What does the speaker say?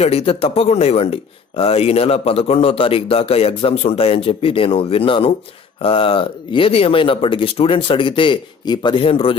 అడిగితే తప్పకుండా ఇవ్వండి. ఈ నెల 11వ తారీఖు దాకా ఎగ్జామ్స్ ఉంటాయని చెప్పి నేను విన్నాను. ఏది ఏమైనప్పటికీ స్టూడెంట్స్ అడిగితే ఈ 15 రోజులు.